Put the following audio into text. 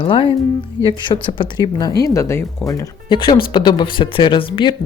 Line, якщо це потрібно, і додаю колір. Якщо вам сподобався цей розбір,